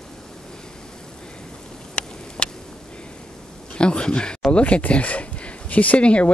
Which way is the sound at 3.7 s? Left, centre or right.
Left.